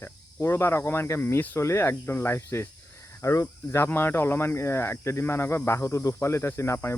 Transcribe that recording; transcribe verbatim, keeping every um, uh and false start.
ক'ৰবাত অকণমানকৈ মিছ হ'লেই একদম লাইফ চেছ। আৰু জাপ মাৰোঁতে অলপমান কেইদিনমান আগত বাহুটো দুখ পালোঁ, এতিয়া চিনাপ মাৰিব।